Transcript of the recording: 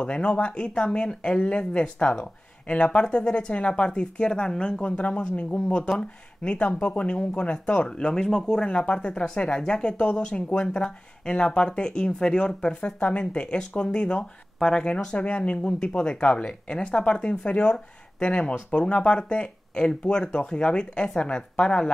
de Nova y también el LED de estado. En la parte derecha y en la parte izquierda no encontramos ningún botón ni tampoco ningún conector. Lo mismo ocurre en la parte trasera, ya que todo se encuentra en la parte inferior perfectamente escondido para que no se vea ningún tipo de cable. En esta parte inferior tenemos por una parte el puerto Gigabit Ethernet para la